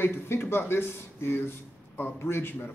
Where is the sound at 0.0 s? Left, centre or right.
Left.